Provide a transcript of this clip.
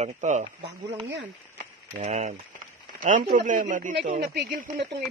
Lang to. Bago lang yan. Yan. Ang problema dito, Napigil ko na itong.